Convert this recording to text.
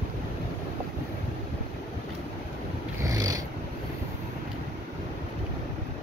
(no speech)